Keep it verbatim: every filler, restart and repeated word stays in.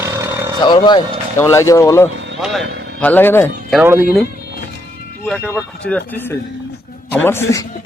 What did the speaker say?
সাগর ভাই, কেমন লাগছে আমার বলো? ভালো লাগে। ভালো লাগে না? কেন বলো দেখিনি? তুই একেবারে খুঁজে যাচ্ছিস সেই। আমার।